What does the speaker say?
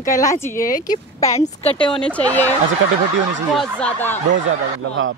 कहना चाहिए कि पैंट्स कटे होने चाहिए। अच्छा, कटी फटी होनी चाहिए। बहुत ज्यादा। बहुत ज्यादा मतलब, हाँ।